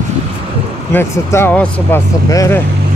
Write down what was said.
Nek se ta osoba sabere.